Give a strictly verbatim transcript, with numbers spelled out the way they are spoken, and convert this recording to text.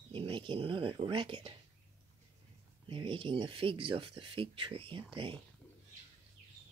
They're making a lot of racket. They're eating the figs off the fig tree, aren't they?